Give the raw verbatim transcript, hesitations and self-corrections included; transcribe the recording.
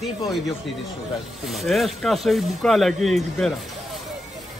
Τι είπε ο ιδιοκτήτης του καταστήματος; Έσκασε η μπουκάλα εκείνη εκεί πέρα.